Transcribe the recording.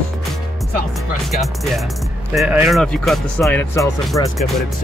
Salsa Fresca. Yeah. I don't know if you caught the sign at Salsa Fresca, but it